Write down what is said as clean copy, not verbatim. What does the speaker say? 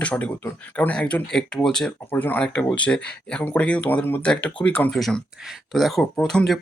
সঠিক উত্তর? কারণ একজন একটা বলছে, অপরজন আরেকটা বলছে, এখন করে কিন্তু তোমাদের মধ্যে একটা খুবই কনফিউশন। তো দেখো, প্রথম যে